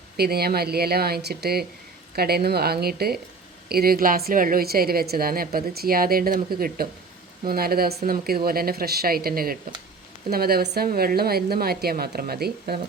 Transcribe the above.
ഇത് ഞാൻ മല്ലിയില വാങ്ങിച്ചിട്ട് കടയിൽ നിന്ന് വാങ്ങിയിട്ട് ഒരു ഗ്ലാസ്സിൽ വെള്ളം ഒഴിച്ച് അതിൽ വെച്ചതാണ്. അപ്പോൾ അത് ചെയ്യാതെ നമുക്ക് കിട്ടും. 3-4 ദിവസം നമുക്കിതുപോലെ തന്നെ ഫ്രഷ് ആയിട്ട് തന്നെ കിട്ടും. അപ്പം നമ്മൾ ദിവസം വെള്ളം മരുന്ന് മാറ്റിയാൽ മാത്രം മതി. അപ്പോൾ നമുക്ക്.